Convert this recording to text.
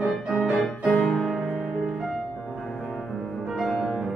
(no speech)